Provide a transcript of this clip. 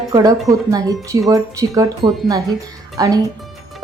कडक होत नाहीत, चिवट चिकट होत नाहीत आणि.